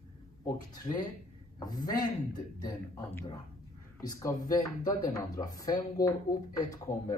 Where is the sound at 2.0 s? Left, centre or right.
Centre.